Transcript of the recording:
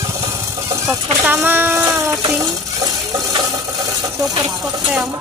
Box pertama loading Super Stock Keong.